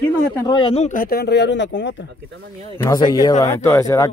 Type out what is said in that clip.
Aquí no se te enrolla nunca, se te va a enrollar una con otra. No se llevan, entonces será.